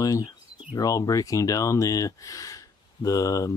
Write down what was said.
They're all breaking down. The